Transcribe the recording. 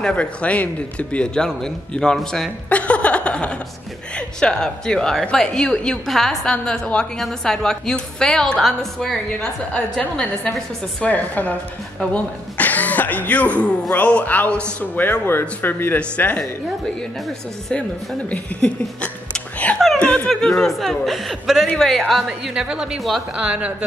Never claimed to be a gentleman. You know what I'm saying? I'm just kidding. Shut up, you are. But you passed on the walking on the sidewalk. You failed on the swearing. You're not a gentleman is never supposed to swear in front of a woman. You wrote out swear words for me to say. Yeah, but you're never supposed to say them in front of me. I don't know what Google said. But anyway, you never let me walk on the